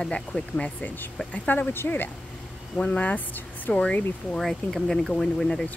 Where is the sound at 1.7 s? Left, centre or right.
Left.